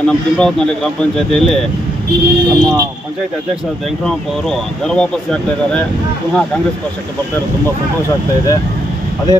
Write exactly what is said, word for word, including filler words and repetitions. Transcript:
ನಮ್ಮ ತಿಮ್ರಾವತ್ನಹಳ್ಳಿ ಗ್ರಾಮ ಪಂಚಾಯತಿಯಲ್ಲಿ ನಮ್ಮ ಪಂಚಾಯತಿ ಅಧ್ಯಕ್ಷರಾದ ವೆಂಕಟರಾಮಪ್ಪ ಅವರು ಗರ್ವಾಪಸಿ ಆಗ್ತಾ ಇದ್ದಾರೆ. ಪುನಃ ಕಾಂಗ್ರೆಸ್ ಪಕ್ಷಕ್ಕೆ ಬರ್ತಾ ಇರೋದು ತುಂಬ ಸಂತೋಷ ಆಗ್ತಾ ಇದೆ. ಅದೇ.